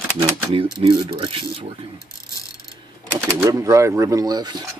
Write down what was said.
No, neither direction is working. Okay, ribbon drive, ribbon lift.